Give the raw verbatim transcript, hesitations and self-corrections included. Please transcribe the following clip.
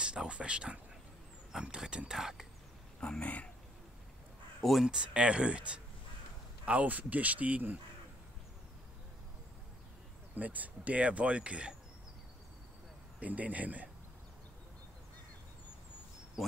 Ist auferstanden am dritten Tag. Amen. Und erhöht, aufgestiegen mit der Wolke in den Himmel.